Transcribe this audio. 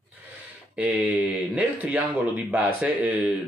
E nel triangolo di base,